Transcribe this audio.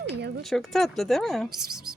Çok tatlı değil mi?